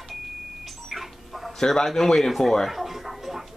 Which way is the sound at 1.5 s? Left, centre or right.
Centre.